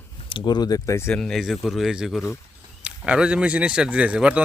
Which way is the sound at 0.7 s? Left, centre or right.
Left.